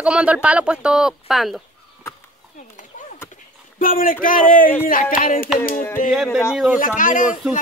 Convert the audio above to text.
Como andó el palo, pues todo pando. ¡Vámonos, Karen! Y la Karen se luce. Bienvenidos, amigos.